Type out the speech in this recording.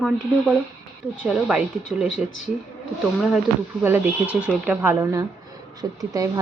Continue করো। তো চলো বাড়িতে চলে এসেছি। তো তোমরা হয়তো দুপুরবেলা দেখেছো শরীরটা ভালো না, সত্যি তাই।